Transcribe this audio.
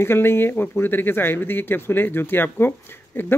नहीं है और पूरी तरीके से आयुर्वेदिक कैप्सूल है जो कि आपको एकदम।